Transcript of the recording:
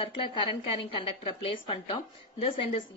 Circular current carrying கண்டக்டரை place பண்ணிட்டோம். This end is.